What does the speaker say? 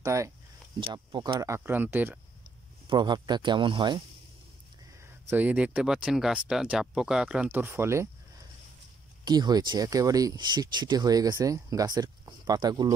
তাই জাপ পোকার আক্রান্তের প্রভাবটা কেমন হয়। তো এই দেখতে পাচ্ছেন গাছটা জাপ পোকা আক্রান্তর ফলে কি হয়েছে, একেবারেই শিটশিটে হয়ে গেছে গাছের পাতাগুলো।